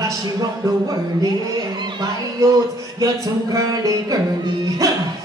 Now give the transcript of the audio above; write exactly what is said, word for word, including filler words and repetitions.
She round the world, eh? My youth, you're too girly, girly.